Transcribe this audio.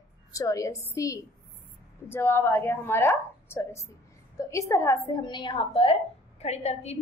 84। जवाब आ गया हमारा 84। तो इस तरह से हमने यहाँ पर खड़ी तरतीब।